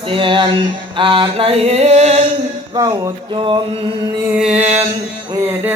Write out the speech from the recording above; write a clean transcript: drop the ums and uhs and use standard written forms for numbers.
แสนอาลัยเว้าจมเนียนเวเด